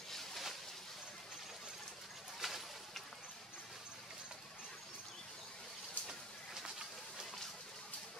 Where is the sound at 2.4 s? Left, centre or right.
Centre.